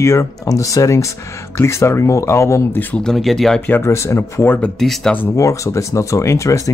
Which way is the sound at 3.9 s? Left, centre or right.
Left.